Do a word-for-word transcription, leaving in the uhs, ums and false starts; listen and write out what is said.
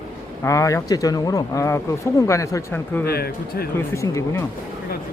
아, 약제 전용으로? 아, 그 소공간에 설치한 그, 네, 고체 그 수신기군요. 해가지고.